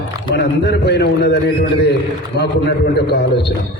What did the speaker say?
మనందరిపైన ఉన్నది అనేటువంటిది మాకున్నటువంటి ఒక ఆలోచన.